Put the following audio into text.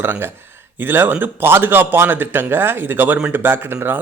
சொல்கிறாங்க. இதில் வந்து பாதுகாப்பான திட்டங்க. இது கவர்மெண்ட் பேக்டுன்றனால.